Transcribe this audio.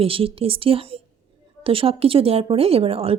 বেশি টেস্টি হয়। তো সব কিছু দেওয়ার পরে এবার অল্প।